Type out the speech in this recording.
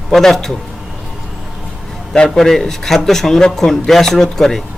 পদার্থ। তারপরে খাদ্য সংরক্ষণ ড্যাশ রোধ করে।